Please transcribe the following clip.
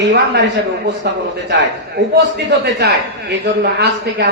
ইমানদার হিসেবে উপস্থাপন হতে চায়, উপস্থিত হতে চায়। এই জন্য আজ থেকে।